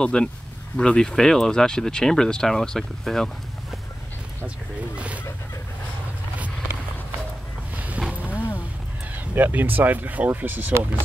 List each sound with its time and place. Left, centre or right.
0.0 s speech: centre
4.9 s a sound: centre
7.7 s boat: centre
9.3 s speech: right